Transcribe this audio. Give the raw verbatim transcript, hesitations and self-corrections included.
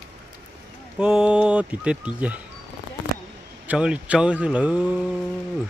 Ô tí tết tí vậy. Chơi đi chơi xí lỡ.